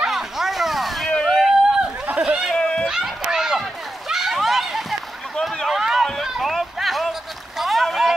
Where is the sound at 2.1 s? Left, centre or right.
Centre.